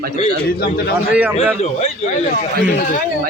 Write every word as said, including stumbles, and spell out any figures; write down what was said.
পাশেই আমরা।